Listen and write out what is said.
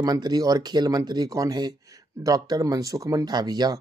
मंत्री और खेल मंत्री कौन है? डॉक्टर मनसुख मंडाविया।